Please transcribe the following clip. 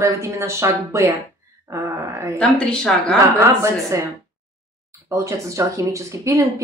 Вот именно шаг Б. Там три шага. Да, А, Б, С. Получается, сначала химический пилинг.